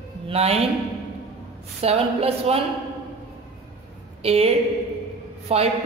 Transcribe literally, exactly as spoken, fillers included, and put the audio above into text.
nine, seven plus one eight, five.